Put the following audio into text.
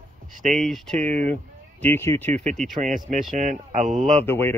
Stage 2 DQ250 transmission. I love the way the